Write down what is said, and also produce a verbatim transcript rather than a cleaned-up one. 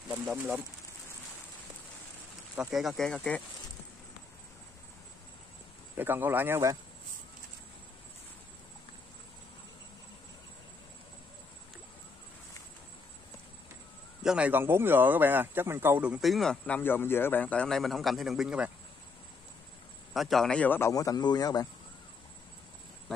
Lụm lụm lụm. Có kế có kế có kế. Để cần câu lại nha các bạn. Giấc này gần bốn giờ các bạn à, chắc mình câu đường tiếng rồi, năm giờ mình về các bạn. Tại hôm nay mình không cầm thêm đèn pin các bạn. Đó, trời nãy giờ bắt đầu mới thành mưa nha các bạn.